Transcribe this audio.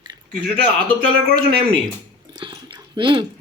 কিছুটা আতপ চালের করেছো না এমনি? হুম।